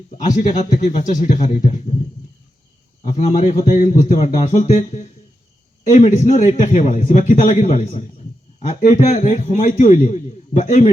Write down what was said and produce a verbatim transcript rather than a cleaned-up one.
আশি টাকার থেকে পঁচাশি টাকা রেট আসলো। আপনার আমার এই কথা বুঝতে পারবেন, আসলতে এই মেডিসিনের রেটটা খেয়ে বাড়াইছি বা কিতা লাগিন বাড়াইছি, আর এইটা রেট কমাইতে হইলে বা এই।